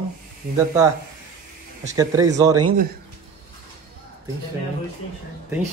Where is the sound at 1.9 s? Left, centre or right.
Centre.